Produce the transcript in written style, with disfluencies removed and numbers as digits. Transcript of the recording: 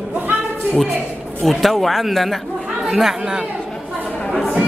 وتو عندنا نحن.